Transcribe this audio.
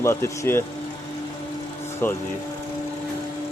Automatycznie schodzi.